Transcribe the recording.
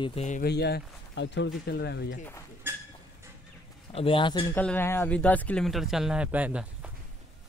थे भैया, अब छोड़ के चल रहे हैं भैया। अब यहाँ से निकल रहे हैं, अभी 10 किलोमीटर चलना है पैदल।